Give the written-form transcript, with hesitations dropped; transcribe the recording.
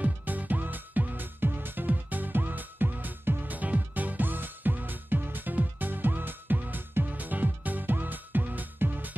(no speech)